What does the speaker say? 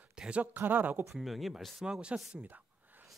대적하라라고 분명히 말씀하셨습니다.